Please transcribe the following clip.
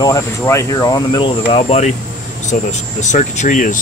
It all happens right here on the middle of the valve body, so the circuitry is